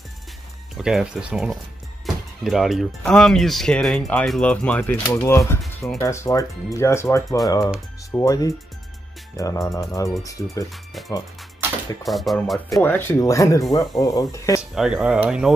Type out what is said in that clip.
Okay, I have this. No. Get out of here. I'm just kidding. I love my baseball glove. So you guys like my school ID? Yeah, no, I look stupid. Oh, the crap out of my face. Oh, I actually landed well. Oh, okay. I know.